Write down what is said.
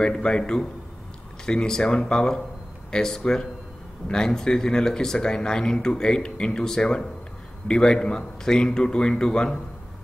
By 2, થ્રીની 7 power s square. 933ને લખી શકાય 9 into 8 into 7 ડિવાઈડમાં 3 into 2 into 1.